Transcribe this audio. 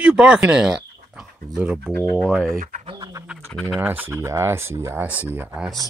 You barking at, little boy? Yeah, I see.